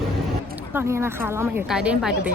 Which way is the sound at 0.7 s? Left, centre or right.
Centre.